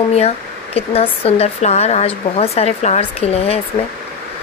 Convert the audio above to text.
कितना सुंदर फ्लावर, आज बहुत सारे फ्लावर्स खिले हैं इसमें।